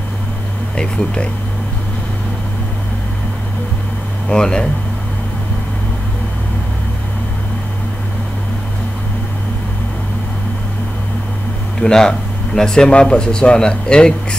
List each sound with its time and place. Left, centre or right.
0.7 s speech: centre
4.3 s speech: centre
11.8 s speech: centre